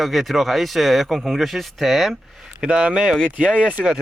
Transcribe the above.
여기 들어가 있어요. 에어컨 공조 시스템. 그 다음에 여기 DIS가